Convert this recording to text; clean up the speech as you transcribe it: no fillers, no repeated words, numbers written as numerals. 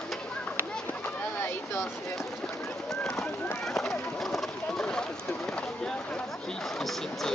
Ahí todo se ve mucho mejor. Dans cette